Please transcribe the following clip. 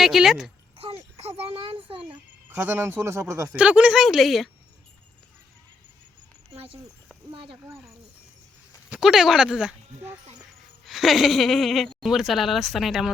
काय केल्यात? खजाना आणि सोनं. खजाना आणि सोनं सापडत असते. तुला कुणी सांगितलं हे? माझ्या घोडाने. कुठे आहे घोडा तुझा? वर चालायला रस्ता नाही त्यामुळे.